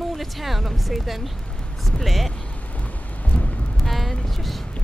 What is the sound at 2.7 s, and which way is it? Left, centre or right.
Thunder, left.